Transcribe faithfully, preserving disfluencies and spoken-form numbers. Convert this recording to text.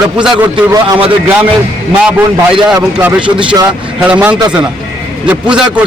পূজা করতে হইব। আমাদের গ্রামের মা বোন ভাইরা এবং ক্লাবের সদস্যরা এরা মানতেছে না যে পূজা করতে।